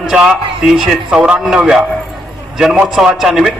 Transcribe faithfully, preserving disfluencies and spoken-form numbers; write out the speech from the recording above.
तीनशे चौऱ्याण्णव्या जन्मोत्सवाच्या निमित्त.